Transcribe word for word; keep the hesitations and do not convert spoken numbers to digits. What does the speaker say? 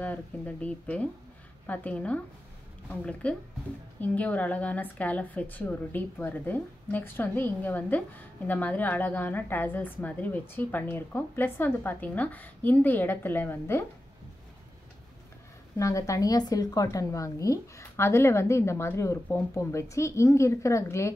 இருக்குது. இந்த டீப்பு பார்த்தீங்கன்னா உங்களுக்கு இங்கே ஒரு அழகான ஸ்கேலப் வச்சு ஒரு டீப் வருது. நெக்ஸ்ட் வந்து இங்கே வந்து இந்த மாதிரி அழகான டேசல்ஸ் மாதிரி வச்சு பண்ணியிருக்கோம். ப்ளஸ் வந்து பார்த்திங்கன்னா இந்த இடத்துல வந்து நாங்கள் தனியாக சில்க் காட்டன் வாங்கி அதில் வந்து இந்த மாதிரி ஒரு போம்போம் வச்சு இங்கே இருக்கிற கிளே.